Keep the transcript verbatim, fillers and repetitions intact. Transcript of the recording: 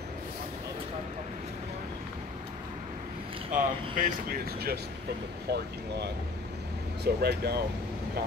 On the other side of the store? Um, basically, it's just from the parking lot. So right down.